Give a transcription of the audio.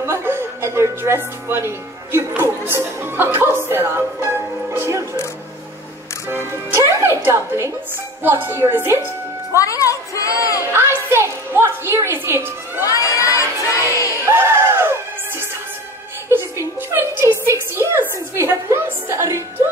And they're dressed funny. You fools! Of course there are children. Tell me, dumplings, what year is it? 2019! I said, what year is it? 2019! Sisters, it has been 26 years since we have last returned.